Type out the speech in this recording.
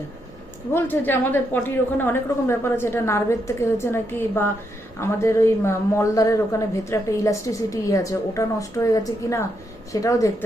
বলছে যে আমাদের পটির ওখানে অনেক রকম ব্যাপার আছে, এটা নার্ভের থেকে হয়েছে নাকি, বা আমাদের ওই মলদ্বারের ওখানে ভেতরে একটা ইলাস্টিসিটি আছে, ওটা নষ্ট হয়ে গেছে কি না সেটাও দেখতে।